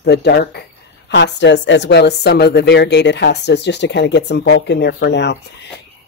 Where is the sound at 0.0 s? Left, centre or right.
Left.